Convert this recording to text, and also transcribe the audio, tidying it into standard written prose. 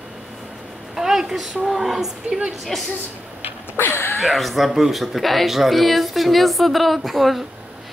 Ай, ты шо, мне спину чешешь? Я ж забыл, что ты поджарилась. Капец, ты мне содрал кожу.